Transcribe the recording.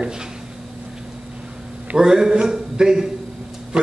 For